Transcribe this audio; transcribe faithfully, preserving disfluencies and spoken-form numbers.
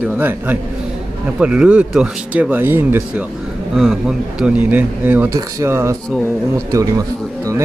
ではない。はい。やっぱりルートを引けばいいんですよ。うん、本当にね、えー、私はそう思っております、ずっとね。